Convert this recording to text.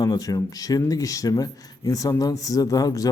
anlatıyorum. Şirinlik işlemi insanların size daha güzel